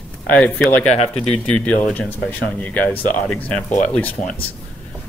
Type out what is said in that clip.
I feel like I have to do due diligence by showing you guys the odd example at least once.